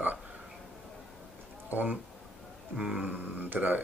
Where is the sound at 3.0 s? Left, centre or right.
Right.